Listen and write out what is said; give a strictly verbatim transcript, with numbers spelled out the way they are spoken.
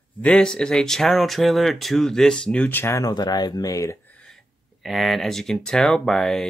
This is a channel trailer to this new channel that I have made. And as you can tell by